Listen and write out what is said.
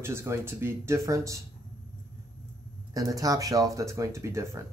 Which is going to be different, and the top shelf that's going to be different.